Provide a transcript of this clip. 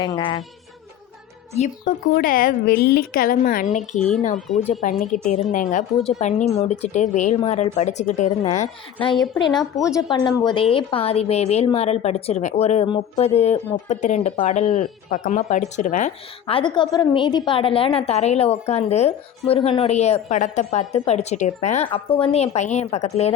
இப்போ கூட வெள்ளிக்கிழமை அன்னைக்கு நான் பூஜை பண்ணிக்கிட்டு இருந்தேங்க. பூஜை பண்ணி முடிச்சுட்டு வேல்மாறல் படிச்சுக்கிட்டு இருந்தேன். நான் எப்படின்னா பூஜை பண்ணும்போதே பாதி வேல்மாறல் படிச்சிருவேன். ஒரு 30 32 பாடல் பக்கமாக படிச்சிருவேன். அதுக்கப்புறம் மீதி பாடலை நான் தரையில் உக்காந்து முருகனுடைய படத்தை பார்த்து படிச்சுட்டு இருப்பேன். அப்போ வந்து என் பையன் என் பக்கத்துலேயே.